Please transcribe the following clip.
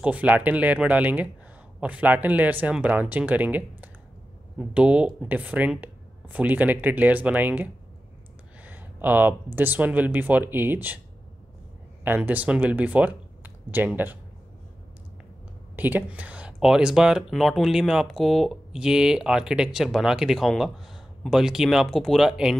को flatten layer में डालेंगे और फ्लैटन लेयर से हम ब्रांचिंग करेंगे, दो different fully connected layers बनाएंगे। This one will be for age and this one will be for gender, ठीक है। और इस बार not only मैं आपको ये आर्किटेक्चर बना के दिखाऊंगा, बल्कि मैं आपको पूरा एंड